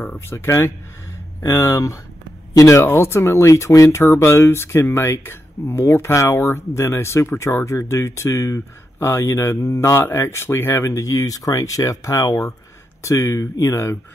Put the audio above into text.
Curves, okay? You know, ultimately twin turbos can make more power than a supercharger due to, you know, not actually having to use crankshaft power to, you know,